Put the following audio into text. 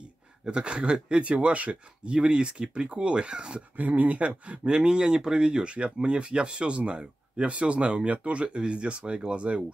Это как бы эти ваши еврейские приколы, меня не проведешь. Я все знаю. Я все знаю, у меня тоже везде свои глаза и уши.